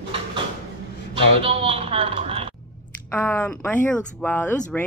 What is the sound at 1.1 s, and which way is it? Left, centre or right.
A man's voice, right.